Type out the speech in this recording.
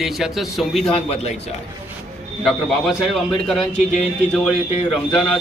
देशाचं संविधान बदलायचं आहे. डॉक्टर बाबासाहेब आंबेडकरांची जयंती जवळ येते, रमजान.